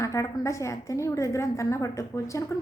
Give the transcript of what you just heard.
మాట్లాడకుండా చేస్తేనే ఈవిడ దగ్గర ఎంతన్నా పట్టుకోవచ్చు అనుకుని.